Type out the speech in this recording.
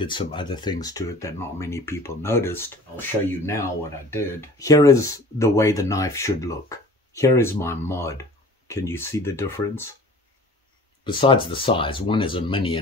Did some other things to it that not many people noticed. I'll show you now what I did. Here is the way the knife should look. Here is my mod. Can you see the difference? Besides the size, one is a mini.